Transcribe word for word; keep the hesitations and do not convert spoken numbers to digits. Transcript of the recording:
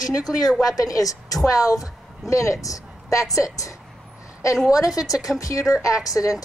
Nuclear weapon is twelve minutes. That's it. And what if it's a computer accident?